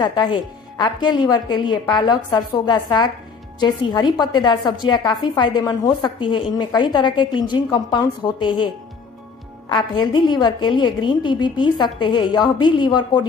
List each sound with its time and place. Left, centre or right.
0.0 s a woman's voice: centre
10.1 s a woman's voice: centre